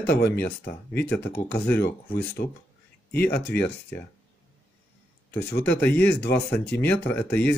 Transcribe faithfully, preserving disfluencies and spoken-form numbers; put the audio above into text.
Этого места, видите, такой козырек, выступ и отверстие. То есть вот это есть два сантиметра, это есть.